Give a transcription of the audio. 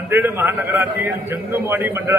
नांदेड महानगरातील जंगमवाडी मंडळात.